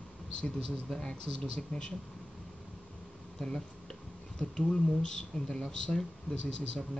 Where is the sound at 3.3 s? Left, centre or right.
Centre.